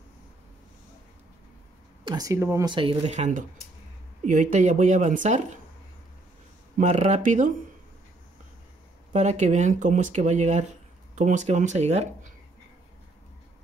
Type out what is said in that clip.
Así lo vamos a ir dejando. Y ahorita ya voy a avanzar más rápido para que vean cómo es que va a llegar, cómo es que vamos a llegar.